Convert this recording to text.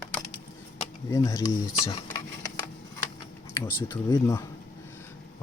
Він гріється. Ось відповідно.